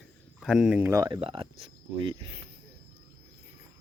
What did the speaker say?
1,100 บาท ปุ๋ย